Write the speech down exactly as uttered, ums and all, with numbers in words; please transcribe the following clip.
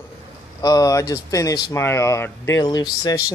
Uh, I just finished my uh, deadlift session.